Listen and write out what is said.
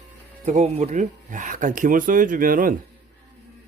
뜨거운 물을 약간 김을 쏘여주면은.